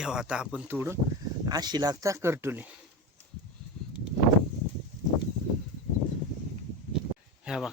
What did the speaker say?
आता आपण तोडून अशी लागता करटुली. ह्या बघा.